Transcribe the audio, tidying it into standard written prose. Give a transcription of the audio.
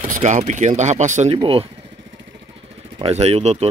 Os carros pequenos tava passando de boa. Mas aí o doutor